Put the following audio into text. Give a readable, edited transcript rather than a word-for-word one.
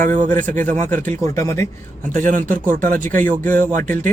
वगैरे सगळे जमा करतील कोर्टामध्ये आणि त्याच्यानंतर कोर्टाला जे काही योग्य वाटेल ते.